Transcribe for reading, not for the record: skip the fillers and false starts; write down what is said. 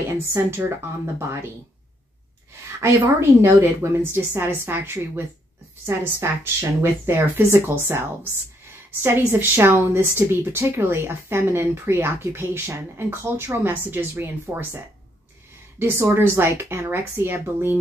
And centered on the body. I have already noted women's dissatisfaction with their physical selves. Studies have shown this to be particularly a feminine preoccupation, and cultural messages reinforce it. Disorders like anorexia, bulimia,